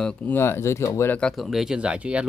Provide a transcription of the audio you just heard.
Cũng giới thiệu với lại các thượng đế trên giải chữ S.